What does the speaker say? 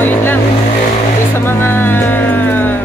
Yun lang. Sa mga